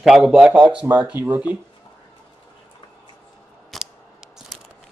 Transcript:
Chicago Blackhawks, marquee rookie.